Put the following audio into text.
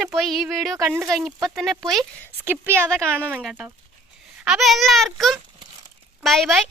പോയി ഈ വീഡിയോ കണ്ടു കഴിഞ്ഞ് ഇപ്പം തന്നെ പോയി സ്കിപ്പ് ചെയ്യാതെ കാണണം കേട്ടോ. അപ്പോൾ എല്ലാവർക്കും ബൈ ബൈ.